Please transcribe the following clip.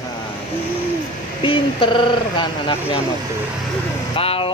Pinter kan anaknya mah tuh. Kalau